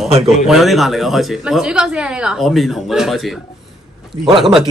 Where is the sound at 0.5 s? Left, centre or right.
Centre.